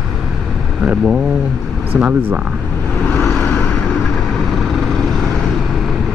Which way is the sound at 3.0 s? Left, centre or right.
Centre.